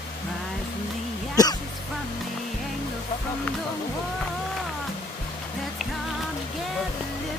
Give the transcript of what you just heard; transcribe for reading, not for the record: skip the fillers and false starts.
Rise from the ashes, from the anger, from the war. Let's come together.